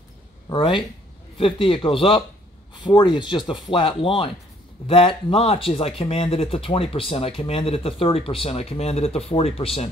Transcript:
All right? 50, it goes up. 40, it's just a flat line. That notch is I commanded it to 20%, I commanded it to 30%, I commanded it to 40%.